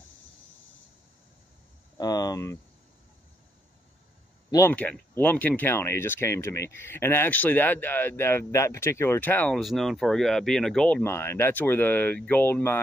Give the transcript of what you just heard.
Lumpkin County, it just came to me. And actually that particular town was known for being a gold mine. That's where the gold mine.